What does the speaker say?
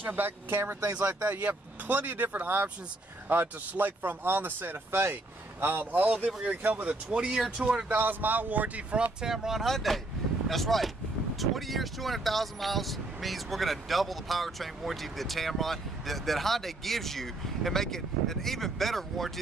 Back camera, things like that. You have plenty of different options to select from on the Santa Fe. All of them are going to come with a 20-year, 200,000 mile warranty from Tameron Hyundai. That's right. 20 years, 200,000 miles means we're going to double the powertrain warranty that Hyundai gives you and make it an even better warranty.